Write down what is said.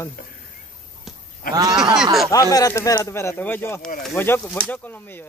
Ah, espérate, espérate, espérate. Voy yo con lo mío.